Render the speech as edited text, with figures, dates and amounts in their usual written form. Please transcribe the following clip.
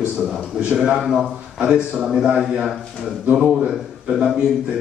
Questo tavolo. Riceveranno adesso la medaglia d'onore per l'ambiente.